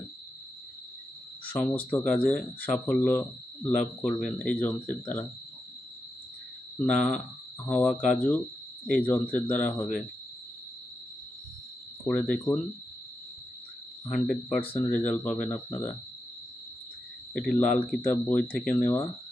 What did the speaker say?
সমস্ত কাজে সাফল্য লাভ করবেন এই যন্ত্রের দ্বারা। না হওয়া কাজও এই যন্ত্রের দ্বারা হবে। করে দেখুন, 100% রেজাল্ট পাবেন আপনারা। এটি লাল কিতাব বই থেকে নেওয়া।